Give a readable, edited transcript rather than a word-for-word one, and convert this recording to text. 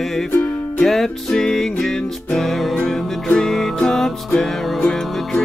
Kept singing, sparrow in the treetop, sparrow in the